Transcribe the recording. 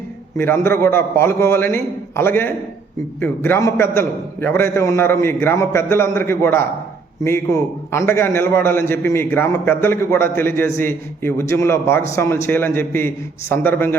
మీరందరూ కూడా పాల్గొవాలని, అలాగే గ్రామ పెద్దలు ఎవరైతే ఉన్నారో మీ గ్రామ పెద్దలందరికీ కూడా మీకు అండగా నిలబడాలని చెప్పి మీ గ్రామ పెద్దలకి కూడా తెలియజేసి ఈ ఉద్యమంలో భాగస్వాములు చేయాలని చెప్పి సందర్భంగా.